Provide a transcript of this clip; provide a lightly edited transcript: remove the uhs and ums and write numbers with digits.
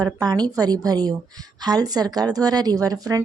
પર પાણી ફરી ભર્યું. હાલ સરકાર દ્વારા રિવરફ્રન્ટ.